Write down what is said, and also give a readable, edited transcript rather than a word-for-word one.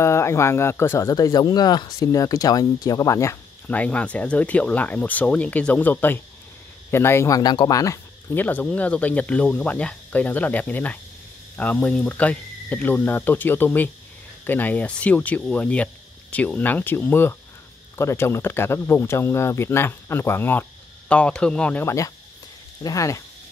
Anh Hoàng cơ sở dâu tây giống xin kính chào anh chị em các bạn nhé. Hôm nay anh Hoàng sẽ giới thiệu lại một số những cái giống dâu tây hiện nay anh Hoàng đang có bán này. Thứ nhất là giống dâu tây Nhật lùn các bạn nhé. Cây đang rất là đẹp như thế này, 10.000 một cây. Nhật lùn Tochiotome. Cây này siêu chịu nhiệt, chịu nắng, chịu mưa, có thể trồng được tất cả các vùng trong Việt Nam, ăn quả ngọt, to, thơm ngon nha các bạn nhé. Thứ hai này.